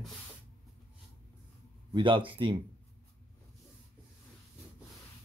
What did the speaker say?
Without steam.